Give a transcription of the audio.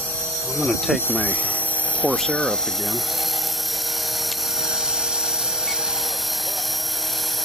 I'm going to take my Corsair up again.